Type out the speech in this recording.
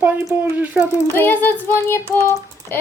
Panie Boże, światło To ja zadzwonię po.